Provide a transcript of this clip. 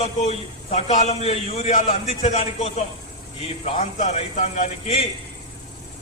సకాలంలో యూరియాలు అందించేదానికోసం ఈ ప్రాంత రైతాంగానికి.